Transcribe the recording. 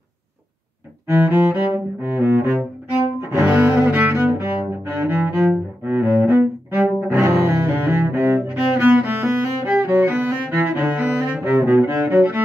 (no speech)